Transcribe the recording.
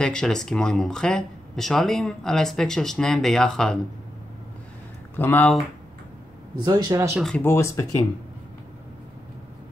של אסקימואי מומחה, ושואלים על ההספק של שניהם ביחד. כלומר, זוהי שאלה של חיבור הספקים.